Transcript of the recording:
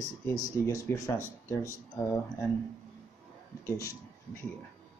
This is the USB flash. There's an indication from here.